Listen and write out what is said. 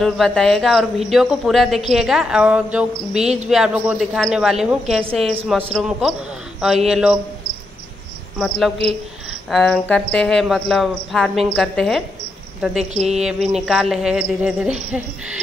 ज़रूर बताइएगा और वीडियो को पूरा देखिएगा। और जो बीज भी आप लोगों को दिखाने वाली हूँ कैसे इस मशरूम को ये लोग मतलब कि करते हैं, मतलब फार्मिंग करते हैं। तो देखिए ये भी निकाल रहे हैं धीरे धीरे।